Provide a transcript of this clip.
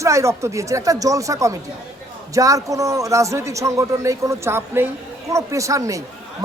রায় রক্ত দিয়েছে। একটা জলসা কমিটি, যার কোনো রাজনৈতিক সংগঠন নেই, কোনো চাপ নেই, কোনো প্রেশার নেই।